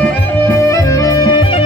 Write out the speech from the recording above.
(no speech)